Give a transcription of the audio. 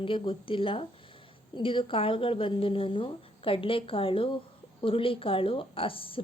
ಗೊತ್ತಿಲ್ಲ. ಇದು ಕಾಳುಗಳು ಬಂದು ನಾನು ಕಡಲೆಕಾಳು, ಹುರುಳಿಕಾಳು, ಹಸ್ರು.